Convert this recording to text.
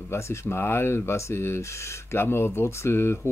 Was ist mal, was ist Klammer, Wurzel,